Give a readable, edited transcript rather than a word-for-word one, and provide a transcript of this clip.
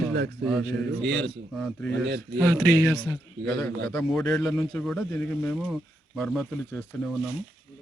3 years. 3 years. గత 3 ఏళ్ల నుంచి కూడా దీనికి మేము మరమ్మతులు చేస్తూనే ఉన్నాము.